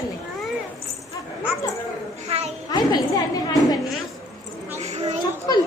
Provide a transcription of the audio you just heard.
Hi ಬನ್ನಿ, ಅಣ್ಣೆ hi ಬನ್ನಿ. ಚಪ್ಪಲ್.